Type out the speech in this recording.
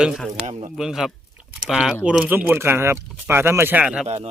สวยงามเนาะ เบิ่งครับ ป่าอุดมสมบูรณ์ขนาดครับป่าธรรมชาติครับ ปลาน้อย